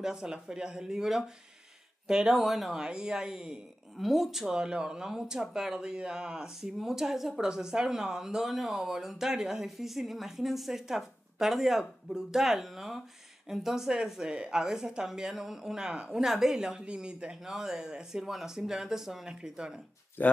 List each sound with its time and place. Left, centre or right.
0.0 s speech: centre
20.2 s speech: left